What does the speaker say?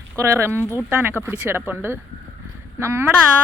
കുറേ റംബൂട്ടാനൊക്കെ പിടിച്ച് കിടപ്പുണ്ട്. നമ്മുടെ.